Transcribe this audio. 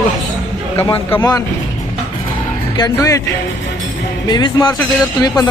Come on, come on, can do it. मी 20 मारू शकते तर तुम्ही 15.